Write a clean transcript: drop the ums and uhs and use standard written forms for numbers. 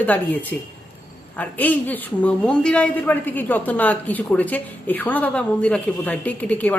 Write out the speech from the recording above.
দাঁড়িয়েছে। আর এই যে মন্দিরা এদের বাড়ি থেকে যত না কিছু করেছে, এই সোনা দাদা মন্দিরাকে বোধহয় ডেকে ডেকে।